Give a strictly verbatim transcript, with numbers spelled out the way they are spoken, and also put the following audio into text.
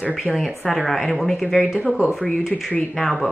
Or peeling, et cetera. And it will make it very difficult for you to treat now both.